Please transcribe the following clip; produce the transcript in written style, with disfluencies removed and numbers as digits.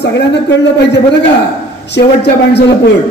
सगळ्यांना कळलं पाहिजे बरं का, शेवटच्या माणसाला पण.